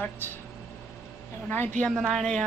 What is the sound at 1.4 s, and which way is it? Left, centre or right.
Speech, left.